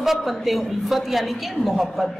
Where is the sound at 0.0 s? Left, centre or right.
Centre.